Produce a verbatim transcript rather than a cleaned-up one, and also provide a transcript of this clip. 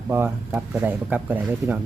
บ่กลับก็ได้บ่กลับก็ได้เด้อพี่น้อง